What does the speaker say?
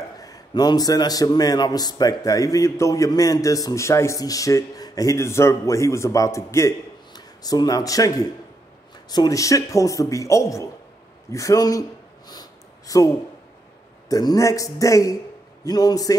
You know what I'm saying? That's your man. I respect that. Even though your man did some shiesty shit and he deserved what he was about to get. So now check it. So the shit supposed to be over. You feel me? So the next day, you know what I'm saying?